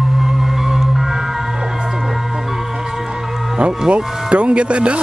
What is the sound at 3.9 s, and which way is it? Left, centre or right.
Speech, right.